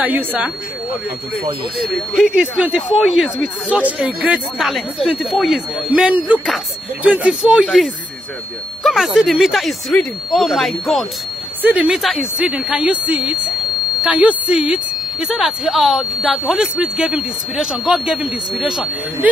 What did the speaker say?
Are you, sir? I'm 24 years. He is 24 years with such a great talent. 24 years. Men, look at 24 years. Come and see the meter is reading. Oh my God. See the meter is reading. Can you see it? Can you see it? He said that the Holy Spirit gave him the inspiration. God gave him the inspiration. This